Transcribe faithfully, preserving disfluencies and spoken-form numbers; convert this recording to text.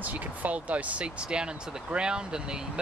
You can fold those seats down into the ground in the